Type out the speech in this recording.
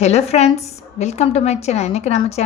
Hello friends, welcome to my channel. இன்றைக்கி நம்ம